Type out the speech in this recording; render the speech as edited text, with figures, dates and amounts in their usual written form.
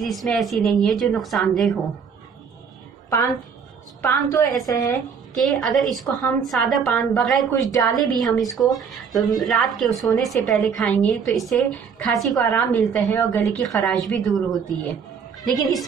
इसमें ऐसी नहीं है जो नुकसानदेह हो। पान तो ऐसा है कि अगर इसको हम सादा पान बग़ैर कुछ डाले भी हम इसको रात के सोने से पहले खाएंगे तो इससे खांसी को आराम मिलता है और गले की खराश भी दूर होती है। लेकिन इस